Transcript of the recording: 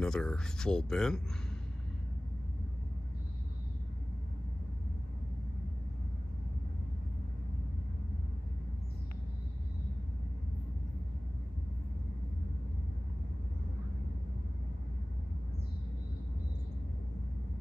Another full bent.